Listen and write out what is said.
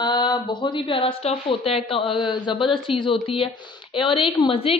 बहुत ही प्यारा स्टफ़ होता है, ज़बरदस्त चीज़ होती है। और एक मज़े।